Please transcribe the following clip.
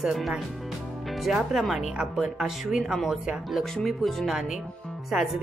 नाही. ज्याप्रमाणे आपण अश्विन अमावस्या लक्ष्मीपूजनाने साजरी.